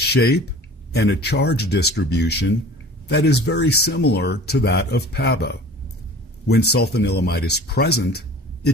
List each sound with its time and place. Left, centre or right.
0.1 s speech: left